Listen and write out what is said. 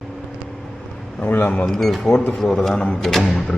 நம்ம வந்து fourth floor தான் நமக்கு ரூம் கொடுத்துருக்காங்க.